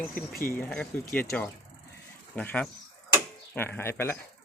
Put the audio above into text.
ขึ้น P นะฮะก็คือเกียร์จอด นะครับ หายไปแล้ว